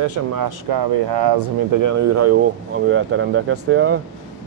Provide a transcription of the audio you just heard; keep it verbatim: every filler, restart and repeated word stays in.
Teljesen más kávéház, mint egy olyan űrhajó, amivel te rendelkeztél.